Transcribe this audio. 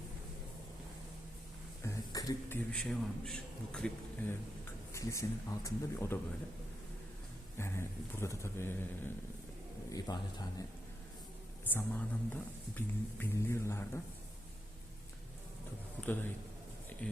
Crypt diye bir şey varmış. Bu crypt kilisenin altında bir oda böyle. Yani burada da tabii ibadethane zamanında binli yıllarda tabii burada da.